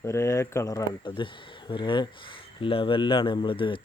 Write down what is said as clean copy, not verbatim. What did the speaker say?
ഒരേ കളറാണ് കേട്ടത്, ഒരേ ലെവലിലാണ് നമ്മളിത്.